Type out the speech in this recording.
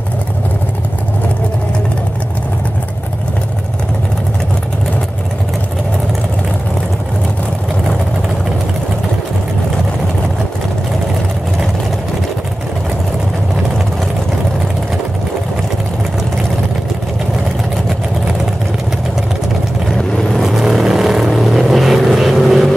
(no speech)